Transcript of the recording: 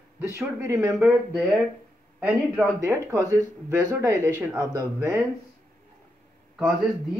This should be remembered that any drug that causes vasodilation of the veins causes the